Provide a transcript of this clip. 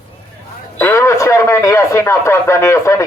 Euro chairman Yasin Afaz জানিয়েছেন।